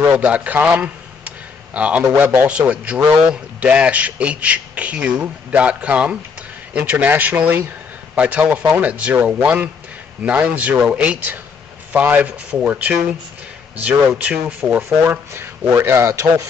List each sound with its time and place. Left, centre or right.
0.1 s a man's voice: right
8.1 s speech: centre
14.8 s speech: right